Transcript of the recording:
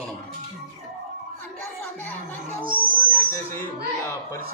దయచేసి వీళ్ళ పరిస్థితి.